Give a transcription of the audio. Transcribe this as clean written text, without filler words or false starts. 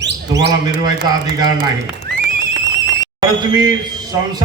तुम्हाला मिरवायचा अधिकार नाही. तर तुम्ही संसार.